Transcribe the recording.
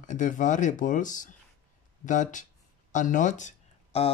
The variables that are not